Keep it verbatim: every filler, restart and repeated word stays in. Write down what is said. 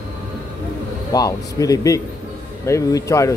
Wow, it's really big. Maybe we try to.